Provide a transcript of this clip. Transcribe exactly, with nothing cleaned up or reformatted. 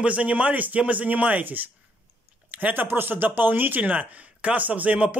Вы занимались, тем и занимаетесь. Это просто дополнительно касса взаимопомощи.